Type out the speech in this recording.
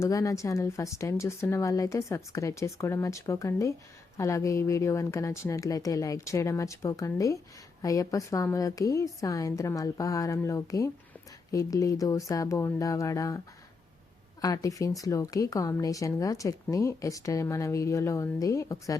ముందుగా నా channel first time చూస్తున్న వాళ్ళైతే సబ్స్క్రైబ్ చేసుకోవడం మర్చిపోకండి. అలాగే ఈ వీడియో కనుక నచ్చినట్లయితే లైక్ చేయడం మర్చిపోకండి. అయ్యప్ప స్వాములకి సాయంత్రం అల్పాహారంలోకి ఇడ్లీ, దోశ, బోండా, వడ ఆ టిఫిన్స్లోకి కాంబినేషన్గా చట్నీ ఎస్టర్డే మన వీడియోలో ఉంది, ఒకసారి.